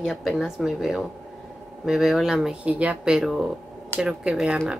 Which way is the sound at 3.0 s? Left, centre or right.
Centre.